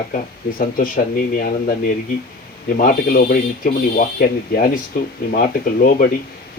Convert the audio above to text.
నీ సంతోషాన్ని, నీ ఆనందాన్ని ఎరిగి, నీ మాటకు లోబడి నిత్యము నీ వాక్యాన్ని ధ్యానిస్తూ, నీ మాటకు లోబడి.